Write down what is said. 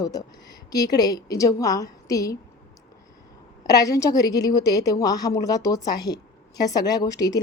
होतं की इकडे जेव्हा ती राजांच्या घरी गेली होते तेव्हा हा मुलगा तोच आहे. ह्या सगळ्या गोष्टी तिला.